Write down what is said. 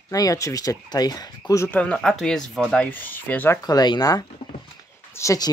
No i oczywiście tutaj kurzu pełno, a tu jest woda już świeża, kolejna. Trzeci.